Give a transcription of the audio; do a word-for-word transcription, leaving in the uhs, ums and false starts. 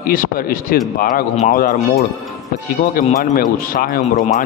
इस पर स्थित बारह घुमावदार मोड़ पथिकों के मन में उत्साह एवं रोमांच।